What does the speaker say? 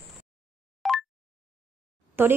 鳥。